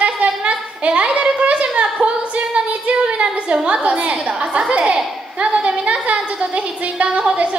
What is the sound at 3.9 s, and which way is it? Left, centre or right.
Child singing, right.